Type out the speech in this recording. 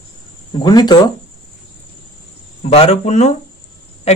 গুণিত 12 পূর্ণ।